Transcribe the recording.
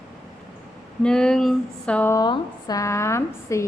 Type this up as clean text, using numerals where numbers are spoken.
1 2 3 4